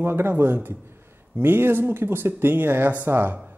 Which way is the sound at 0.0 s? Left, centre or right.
Right.